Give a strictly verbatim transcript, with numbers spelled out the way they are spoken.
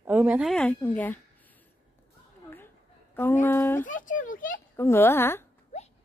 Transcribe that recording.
Ừ, mẹ thấy rồi, con gà. Con uh, con ngựa hả?